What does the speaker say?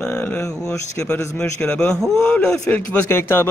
Là. Oh, je suis capable de zoomer jusque là-bas. Oh, le fil qui va se connecter en bas.